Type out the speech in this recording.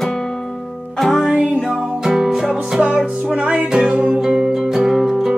I know trouble starts when I do.